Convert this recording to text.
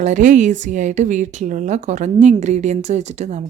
വളരെ ഈസി ആയിട്ട് വീട്ടിലുള്ള കുറഞ്ഞ ഇൻഗ്രീഡിയൻസ് വെച്ചിട്ട് നമുക്ക്